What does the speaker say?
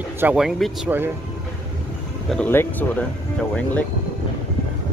Chaweng Beach right here. Got the lakes over there, Chaweng Lake.